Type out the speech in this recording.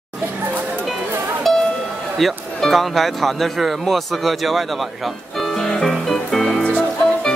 呀，刚才谈的是莫斯科郊外的晚上。